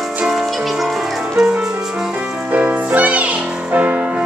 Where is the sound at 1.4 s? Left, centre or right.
Centre.